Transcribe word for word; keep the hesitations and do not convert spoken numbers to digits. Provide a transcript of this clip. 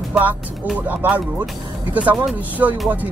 Back to Old Aba Road because I want to show you what it